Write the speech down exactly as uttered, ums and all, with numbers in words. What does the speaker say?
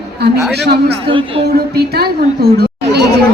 আমি সমস্ত পৌরপিতা এবং পৌর।